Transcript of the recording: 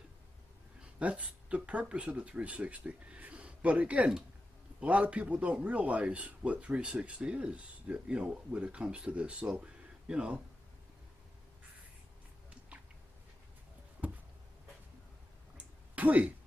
That's the purpose of the 360. But again, a lot of people don't realize what 360 is, you know, when it comes to this. So, you know, please.